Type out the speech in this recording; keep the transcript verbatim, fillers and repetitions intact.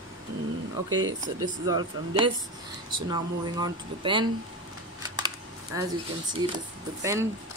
Mm, okay, so this is all from this. So now moving on to the pen. As you can see, this is the pen.